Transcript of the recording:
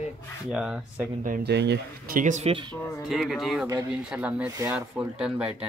या second time जाएंगे। ठीक है सफीर? ठीक है, ठीक है भाई, इंशाल्लाह मैं तैयार फुल 10 बाय 10।